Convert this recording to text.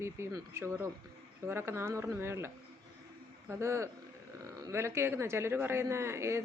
BPയും ഷുഗറൊക്കെ 400-ന് മേളിലാണ്. അത് വിലക്ക് കേൾക്കുന്ന ചിലർ പറയുന്ന.